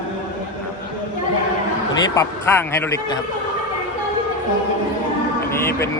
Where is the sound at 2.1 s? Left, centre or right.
Centre.